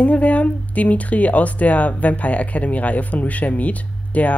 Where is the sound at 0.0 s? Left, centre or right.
Left.